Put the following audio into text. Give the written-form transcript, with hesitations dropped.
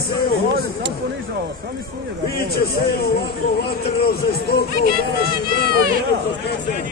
Biće se ovako vatreno žestoko u današnjem danu.